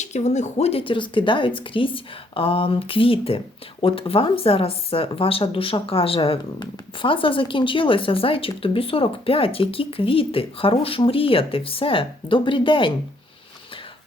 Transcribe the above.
Вони ходять і розкидають скрізь квіти. От вам зараз ваша душа каже: фаза закінчилася, зайчик, тобі 45, які квіти, хорош мріяти, все, добрий день.